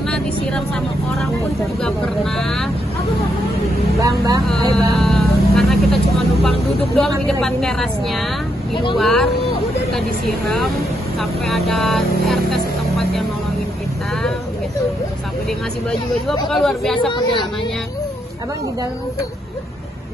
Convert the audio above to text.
Disiram sama orang pun juga pernah. Bang, bang, ayo bang. Karena kita cuma numpang duduk doang di depan terasnya, di luar kita disiram sampai ada RT setempat yang nolongin kita gitu, sampai dia ngasih baju-baju, pokoknya luar biasa perjalanannya. Abang di dalam.